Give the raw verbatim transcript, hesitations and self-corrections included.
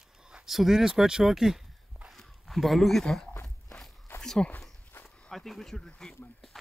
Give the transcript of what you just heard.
Sudhir is quite sure कि भालू ही था। So I think we should retreat, man.